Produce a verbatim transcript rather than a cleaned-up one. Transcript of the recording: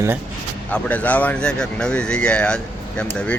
આપણે જવાનું છે કંઈક નવી જગ્યાએ આજ, કેમ કે.